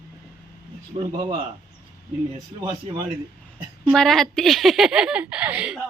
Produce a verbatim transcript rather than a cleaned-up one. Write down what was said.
ಲಕ್ಷ್ಮಣ ಬಾವ, ನಿನ್ನ ಹೆಸರುವಾಸಿ ಮಾಡಿದೆ. ಮರ ಹತ್ತಿ.